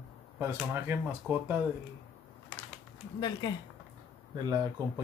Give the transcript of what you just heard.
Personaje mascota del... ¿Del qué? De la compañía.